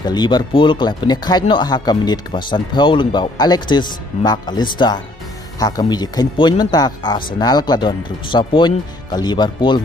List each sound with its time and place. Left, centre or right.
0.0 s speech: centre